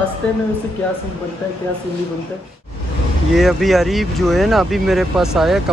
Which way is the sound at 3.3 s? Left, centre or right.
Centre.